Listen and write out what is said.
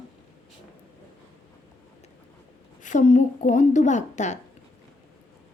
सम्मुख कोन दुभागतात.